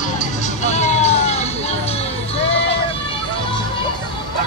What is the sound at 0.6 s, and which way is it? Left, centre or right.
Music, left.